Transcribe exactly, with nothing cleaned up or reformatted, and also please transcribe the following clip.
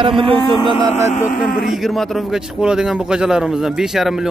Million so'mdan narx aytilayotgan bir yigirma atrofiga chiqib qoladigan buqachalarimizdan besh yarim million.